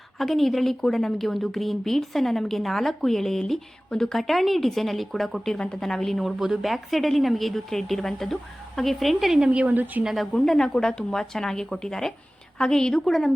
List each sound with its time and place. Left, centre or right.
0.2 s a woman's voice: centre
6.2 s a woman's voice: centre
9.5 s a woman's voice: right
9.7 s speech: right
10.2 s speech: centre
13.1 s a woman's voice: centre